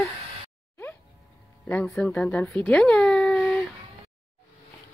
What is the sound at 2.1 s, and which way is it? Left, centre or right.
Speech, centre.